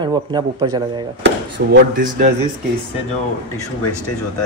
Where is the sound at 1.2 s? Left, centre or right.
Right.